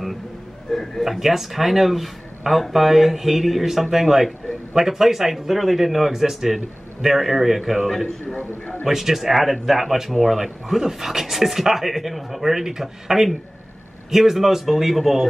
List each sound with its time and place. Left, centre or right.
0.7 s a man's voice: centre
1.0 s speech: centre
8.3 s a man's voice: left
8.8 s speech: centre